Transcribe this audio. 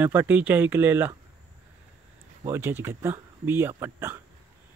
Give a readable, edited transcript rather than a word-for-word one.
پٹی چا ہک لیلا۔ بوجھے چ گھتاں، ٻیا پٹاں۔